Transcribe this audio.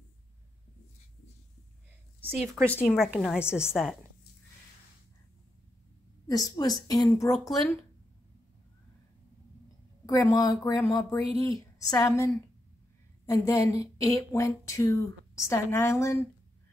See if Christine recognizes that. This was in Brooklyn. Grandma Brady Salmon. And then it went to Staten Island.